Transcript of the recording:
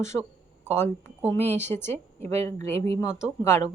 অল্প কমে এসেছে, এবার গ্রেভি মতো গাঢ়।